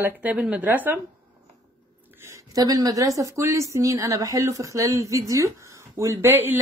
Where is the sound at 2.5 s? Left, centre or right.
Right.